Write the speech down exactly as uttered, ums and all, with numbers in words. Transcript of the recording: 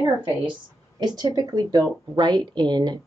Interface is typically built right in.